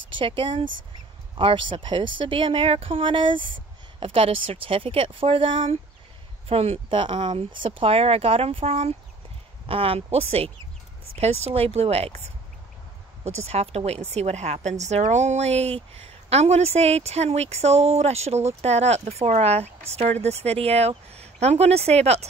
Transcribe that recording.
Chickens are supposed to be Ameraucanas. I've got a certificate for them from the supplier I got them from. We'll see. It's supposed to lay blue eggs. We'll just have to wait and see what happens. They're only, I'm going to say 10 weeks old. I should have looked that up before I started this video. I'm going to say about